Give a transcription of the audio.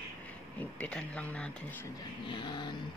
Higpitan lang natin siya dyan. Yan.